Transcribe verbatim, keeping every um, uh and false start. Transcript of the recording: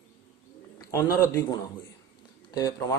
ଅନ୍ୟର ଦୁଇ ଗୁଣ ହୁଏ। ତେବେ ପ୍ରମାଣ।